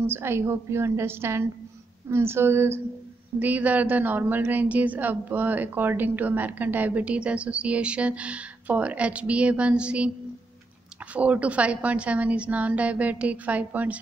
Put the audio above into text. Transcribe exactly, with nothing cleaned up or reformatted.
I hope you understand. So these are the normal ranges of uh, according to American Diabetes Association for H B A one C. four to five point seven is non-diabetic, five point